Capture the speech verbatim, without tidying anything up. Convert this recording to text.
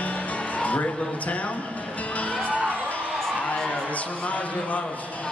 Great little town. I, uh, this reminds me a lot of